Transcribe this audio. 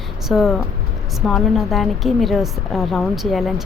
So small ఉన్న దానికి మీరు రౌండ్ చేయాలని.